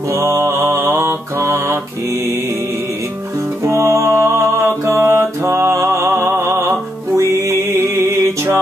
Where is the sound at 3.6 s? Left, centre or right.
Right.